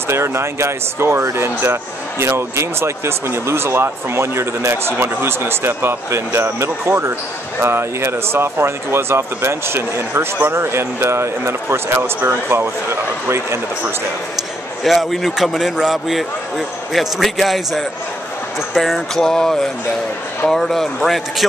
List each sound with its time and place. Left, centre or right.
0.1 s speech: right
14.8 s speech: centre